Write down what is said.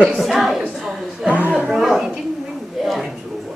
Right, he didn't win. Yeah.